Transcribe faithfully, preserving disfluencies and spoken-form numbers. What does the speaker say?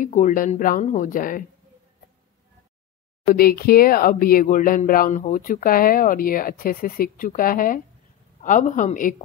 Golden brown हो जाए। तो देखिए अब ये गोल्डन ब्राउन हो चुका है और ये अच्छे से सिक चुका है। अब हम एक